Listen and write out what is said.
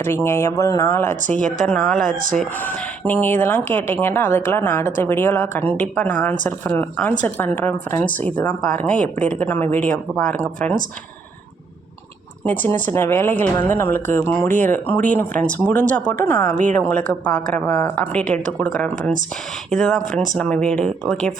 எவ்வளோ நாள் ஆச்சு, எத்தனை நாள் ஆச்சு, நீங்கள் இதெல்லாம் கேட்டிங்கன்னா அதுக்கெல்லாம் நான் அடுத்த வீடியோவில் கண்டிப்பாக நான் ஆன்சர் பண்ணுறேன் ஃப்ரெண்ட்ஸ். இதுதான் பாருங்கள் எப்படி இருக்குது நம்ம வீடியோ பாருங்கள் ஃப்ரெண்ட்ஸ். இந்த சின்ன சின்ன வேலைகள் வந்து நம்மளுக்கு முடியணும் ஃப்ரெண்ட்ஸ். முடிஞ்சால் போட்டு நான் வீடை உங்களுக்கு பார்க்குறேன், அப்டேட் எடுத்து கொடுக்குறேன் ஃப்ரெண்ட்ஸ். இதுதான் ஃப்ரெண்ட்ஸ் நம்ம வீடு. ஓகே.